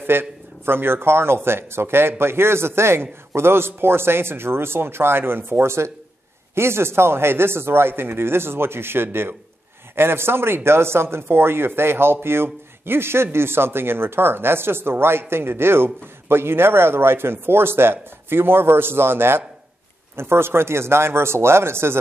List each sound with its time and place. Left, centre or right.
0.0 s speech: right